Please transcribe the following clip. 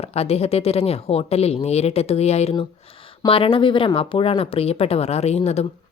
അദ്ദേഹത്തെ തിരഞ്ഞ് ഹോട്ടലിൽ നേരിട്ടെത്തുകയായിരുന്നു. മരണവിവരം അപ്പോഴാണ് പ്രിയപ്പെട്ടവർ അറിയുന്നതും.